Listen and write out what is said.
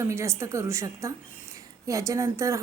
कमी जास्त करू शकता. याच्यानंतर.